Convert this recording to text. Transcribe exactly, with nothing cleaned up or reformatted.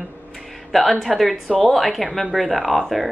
The Untethered Soul. I can't remember the author.